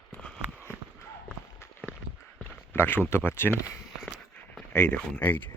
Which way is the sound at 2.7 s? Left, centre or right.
Left.